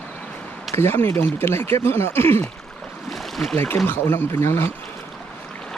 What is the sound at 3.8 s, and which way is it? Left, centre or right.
Speech, left.